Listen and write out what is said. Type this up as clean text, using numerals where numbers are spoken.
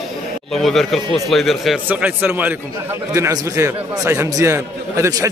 اللهم بارك الخوت، الله يدير خير. السي القايد السلام عليكم، كي نعس بخير، صحيح مزيان. هذا بشحال؟